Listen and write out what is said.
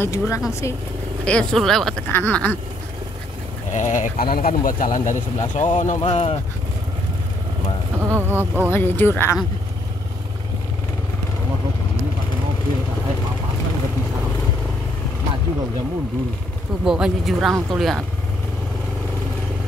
Jurang sih. Ya suruh lewat ke kanan. Kanan kan buat jalan dari sebelah sono mah. Oh, bawahnya jurang. Kalau begini pakai mobil, kayak papasan nggak bisa maju, nggak bisa mundur. Tuh bawahnya jurang tuh lihat.